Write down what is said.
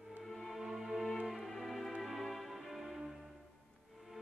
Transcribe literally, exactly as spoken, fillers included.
(no speech)